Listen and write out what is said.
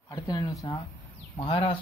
அடுத்த என்ன நியூஸ்னா, மகாராஷ்டிரா.